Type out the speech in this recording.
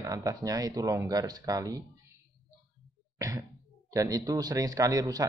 Atasnya itu longgar sekali dan itu sering sekali rusak.